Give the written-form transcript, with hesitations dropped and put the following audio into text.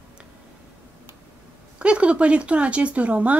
Cred că după lectura acestui roman,